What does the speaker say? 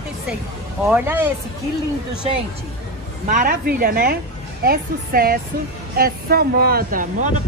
Olha esse, que lindo, gente. Maravilha, né? É sucesso, é só moda, moda.